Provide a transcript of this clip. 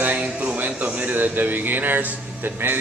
Instrumentos, mire, desde beginners, intermedios.